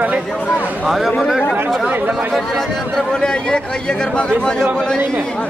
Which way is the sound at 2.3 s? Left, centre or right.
Centre.